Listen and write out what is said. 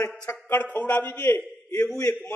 છક્કડ ખવડાવી દે એવું એક.